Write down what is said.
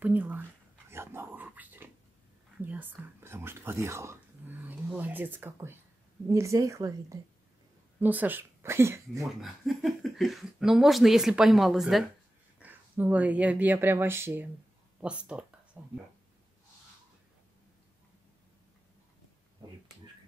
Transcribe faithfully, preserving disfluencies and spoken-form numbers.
Поняла. И одного выпустили. Ясно. Потому что подъехал. Молодец какой. Нельзя их ловить, да? Ну, Саш, Можно. Ну, можно, если поймалась, да? Да? Ну, я, я прям вообще восторг. Да. Рыбки, видишь,